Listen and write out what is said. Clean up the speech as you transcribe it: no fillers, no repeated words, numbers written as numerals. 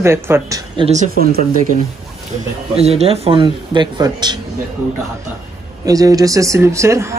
Back part, এটা হচ্ছে front part দেখেন, এই যে এটা front back part, এই যে এটা হচ্ছে স্লিভসের।